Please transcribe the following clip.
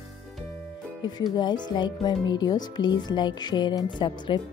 If you guys like my videos, please like, share and subscribe.